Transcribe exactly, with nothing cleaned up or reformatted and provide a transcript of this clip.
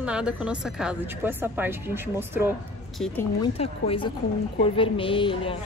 Nada com a nossa casa. Tipo essa parte que a gente mostrou, que tem muita coisa com cor vermelha.